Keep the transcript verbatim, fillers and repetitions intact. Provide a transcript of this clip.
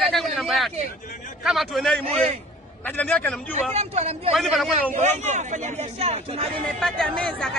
Kwenye namba yake. Kama tuenei mule. Na jirani yake anamjua. Kila mtu anamjua. Kwani panakuwa na longolongo? Wafanya biashara tumepata meza.